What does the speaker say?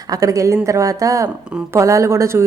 అక్కడికి వెళ్ళిన తర్వాత పొలాలు కూడా.